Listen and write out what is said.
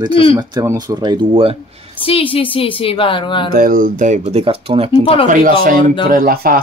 Li trasmettevano su Rai 2. Sì, vero, vero. Dei cartoni appunto, Un po' lo appariva ricordo. sempre la